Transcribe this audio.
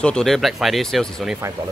So today Black Friday sales is only $5.